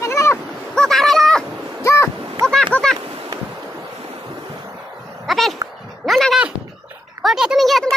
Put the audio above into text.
Koka aroi lo. Jo, koka, koka. Lapen non abang ke korte atum ingjir atum ta